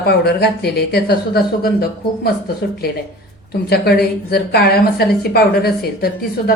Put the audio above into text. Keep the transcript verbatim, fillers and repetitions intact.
Powder घातलेली आहे, त्याचा सुद्धा सुगंध खूप मस्त सुटलेला आहे. तुमच्याकडे जर काळ्या मसाल्याची पावडर असेल तर ती सुद्धा.